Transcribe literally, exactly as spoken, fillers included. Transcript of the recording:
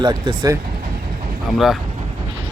লাগতেছে। আমরা।